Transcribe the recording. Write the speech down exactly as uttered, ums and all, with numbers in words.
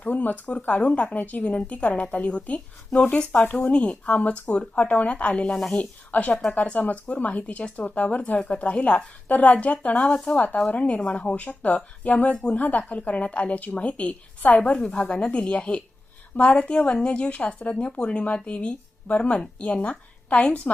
पाठवून मजकूर काढून टाकण्याची विनंती करण्यात आली होती. नोटीस पाठवूनही हा मजकूर हटवण्यात आलेला नाही. अशा प्रकारचा मजकूर माहितीच्या स्रोतावर झळकत राहिला तर राज्यात तणावाचं वातावरण निर्माण होऊ शकतं. यामुळे गुन्हा दाखल करण्यात आल्याची माहिती सायबर विभागानं दिली आहे. भारतीय वन्यजीव शास्त्रज्ञ पौर्णिमा देवी बर्मन यांना टाइम्स.